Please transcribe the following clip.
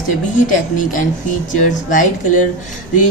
Shabihi technique and features wide color range.